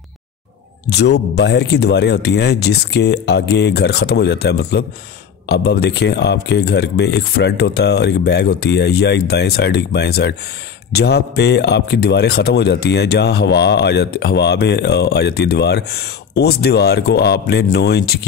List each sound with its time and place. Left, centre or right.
0.8 s speech: left